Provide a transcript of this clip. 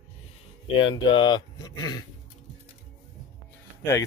And yeah, you can